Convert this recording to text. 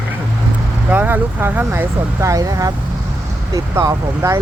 ก็ถ้าลูกค้าท่านไหนสนใจนะครับ ติดต่อผมได้